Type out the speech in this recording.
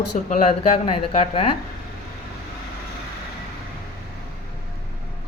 இருக்கும்ல, அதுக்காக நான் இதை காட்டுறேன்.